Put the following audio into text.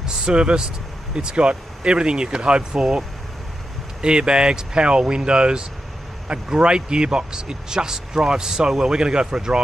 Serviced, it's got everything you could hope for. Airbags, power windows, a great gearbox. It just drives so well. We're going to go for a drive.